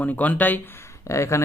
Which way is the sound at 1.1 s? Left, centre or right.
Left.